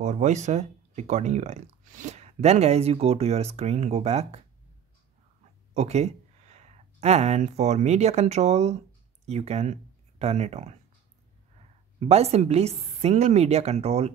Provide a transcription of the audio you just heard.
For Voiser recording URL. Then guys, you go to your screen, go back. Okay, and for media control you can turn it on by simply single media control.